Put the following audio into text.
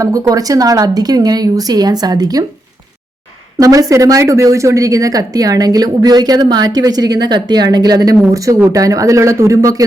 നമുക്ക് കുറച്ച് നാളധികം ഇങ്ങനെ യൂസ് ചെയ്യാൻ സാധിക്കും. നമ്മൾ സ്ഥിരമായിട്ട് ഉപയോഗിച്ചുകൊണ്ടിരിക്കുന്ന കത്തിയാണെങ്കിലും ഉപയോഗിക്കാതെ മാറ്റി വെച്ചിരിക്കുന്ന കത്തിയാണെങ്കിലും അതിന്റെ മൂർച്ച കൂട്ടാനും അതിലുള്ള തുരുമ്പൊക്കെ.